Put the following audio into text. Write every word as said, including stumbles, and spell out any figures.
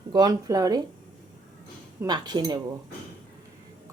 কর্নফ্লাওয়ারে মাখিয়ে নেব।